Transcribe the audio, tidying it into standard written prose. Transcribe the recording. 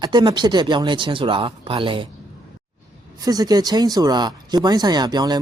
အသက်မဖြစ်တဲ့ပြောင်းလဲခြင်းဆိုတာဘာလဲ။ Physical change ဆိုတာရုပ်ပိုင်းဆိုင်ရာပြောင်းလဲ။